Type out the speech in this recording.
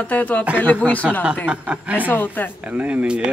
आता है तो आप पहले वही सुनाते हैं, ऐसा होता है? नहीं नहीं।